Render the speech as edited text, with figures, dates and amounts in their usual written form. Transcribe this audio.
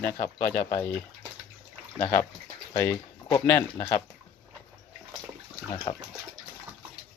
นะครับก็จะไป นะครับ ไปควบแน่นนะครับ